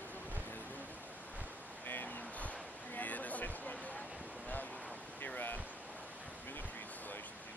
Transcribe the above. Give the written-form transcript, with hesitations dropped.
And era military installations in.